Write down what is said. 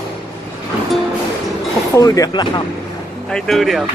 Không được điểm nào. 24 điểm.